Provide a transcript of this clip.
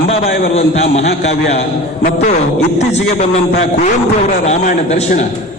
ಅಂಬಾಬಾಯಿ ಬರೆದಂತಹ ಮಹಾಕಾವ್ಯ ಮತ್ತು ಇತ್ತೀಚೆಗೆ ಬಂದಂತಹ ಕುವೆಂಪು ಅವರ ರಾಮಾಯಣ ದರ್ಶನ.